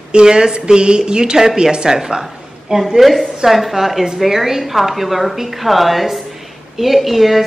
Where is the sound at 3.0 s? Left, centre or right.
Centre.